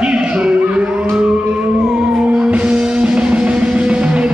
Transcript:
DJ.